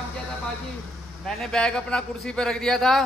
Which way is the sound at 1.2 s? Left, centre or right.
Centre.